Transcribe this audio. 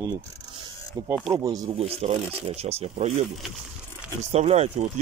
внутрь. Ну, попробуем с другой стороны снять. Сейчас я проеду. Представляете, вот.